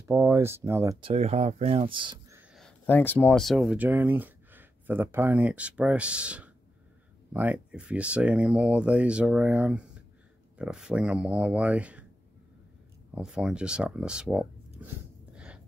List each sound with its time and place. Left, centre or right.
0.1 s speech: centre
1.1 s speech: right
2.5 s speech: centre
13.1 s speech: centre
15.3 s a sound: centre